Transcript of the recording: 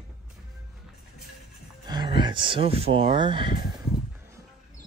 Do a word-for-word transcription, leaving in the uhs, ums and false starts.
All right, so far,